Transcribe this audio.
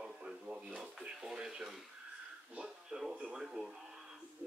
Proizvodnjo težko rečem. V celoti, bom rekel,